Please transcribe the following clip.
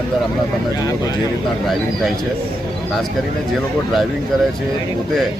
અંદર હમણાં તમે જુઓ તો જે રીતના ડ્રાઇવિંગ થાય છે, ખાસ કરીને જે લોકો ડ્રાઇવિંગ કરે છે એ પોતે.